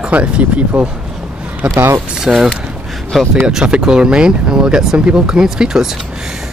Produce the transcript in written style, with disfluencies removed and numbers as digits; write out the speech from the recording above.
Quite a few people about, so hopefully that traffic will remain and we'll get some people coming to speak to us.